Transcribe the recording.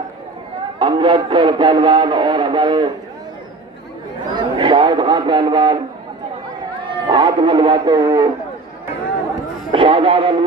Amjad sir पहलवान और हमारे शाहिद खान पहलवान हाथ मिलवाते हुए शाहजहां।